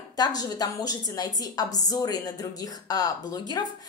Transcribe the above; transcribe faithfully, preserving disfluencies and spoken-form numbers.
Также вы там можете найти обзоры на других а, блогеров.